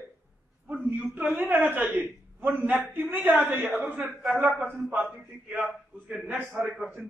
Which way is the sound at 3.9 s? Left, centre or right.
Centre.